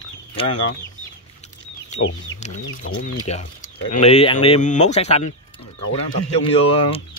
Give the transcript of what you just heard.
Ăn con. Ồ, trời. Ăn đi, mốt sát sanh. Cậu đang tập trung vô.